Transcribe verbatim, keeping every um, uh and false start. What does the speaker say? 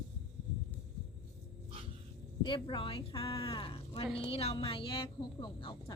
เรียบร้อยค่ะ วันนี้เรามาแยกฮกหลงออกจาก